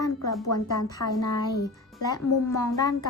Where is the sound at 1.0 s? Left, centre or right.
Left.